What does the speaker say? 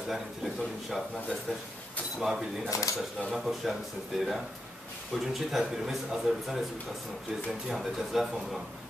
Gənclərin İntellektual İnkişafına Dəstək İctimai Birliyinin əməkdaşlarına xoş gəlmisiniz deyirəm. Bugünkü tədbirimiz Azərbaycan Respublikasının Prezidenti yanında Gənclər Fondunun.